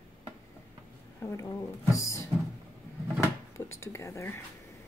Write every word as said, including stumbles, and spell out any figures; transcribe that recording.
How it all looks put together.